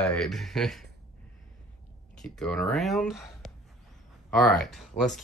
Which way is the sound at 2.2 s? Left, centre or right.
Centre.